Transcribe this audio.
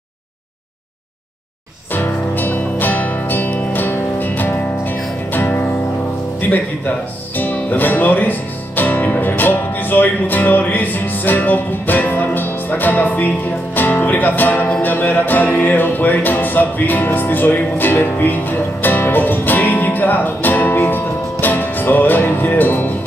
Τι με κοιτάς, δεν με γνωρίζεις; Είμαι εγώ που τη ζωή μου την ορίζεις, εγώ που πέθανα στα καταφύγια, που βρήκα θάνατο μια μέρα καριαίο, που ένιωσα πείνα στη ζωή μου την επίγεια, εγώ που πνίγηκα μια νύχτα στο Αιγαίο.